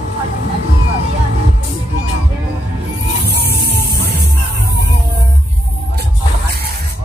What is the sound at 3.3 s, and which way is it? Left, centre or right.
Music, right.